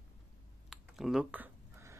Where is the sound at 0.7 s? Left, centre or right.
Centre.